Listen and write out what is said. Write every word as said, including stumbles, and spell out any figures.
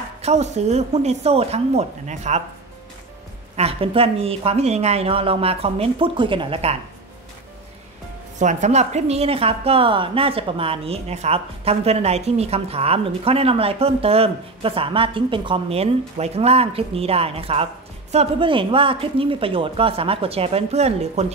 เข้าซื้อหุ้นเอสโซทั้งหมดนะครับ อ่ะเพื่อนๆมีความคิดเห็นยังไงเนาะลองมาคอมเมนต์พูดคุยกันหน่อยละกัน ส่วนสำหรับคลิปนี้นะครับก็น่าจะประมาณนี้นะครับถ้าเพื่อนๆท่านใดที่มีคำถามหรือมีข้อแนะนำอะไรเพิ่มเติมก็สามารถทิ้งเป็นคอมเมนต์ไว้ข้างล่างคลิปนี้ได้นะครับสำหรับเพื่อนๆเห็นว่าคลิปนี้มีประโยชน์ก็สามารถกดแชร์ไปเพื่อนๆหรือคน